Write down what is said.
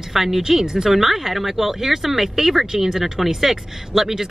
To find new jeans. And so in my head, I'm like, well, here's some of my favorite jeans in a 26. Let me just